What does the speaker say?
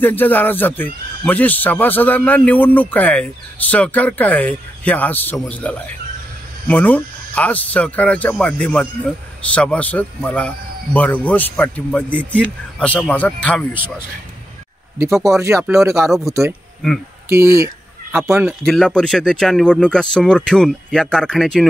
त्यांच्या दारात जातोय. म्हणजे सभासदांना निवडणूक काय आहे, सहकार काय आहे हे आज समजलेलं आहे. म्हणून आज सहकाराच्या माध्यमातून सभासद मला भरघोस पाठिंबा देतील असा माझा ठाम विश्वास आहे. दीपक पवारजी, आपल्यावर एक आरोप होतोय की आपण जिल्हा परिषदेच्या निवडणुका समोर ठेवून या कारखान्याची.